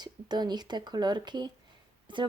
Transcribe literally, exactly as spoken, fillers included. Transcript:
Do nich te kolorki.